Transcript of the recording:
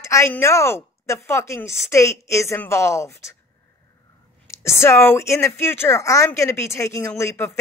I know the fucking state is involved. So in the future, I'm going to be taking a leap of faith.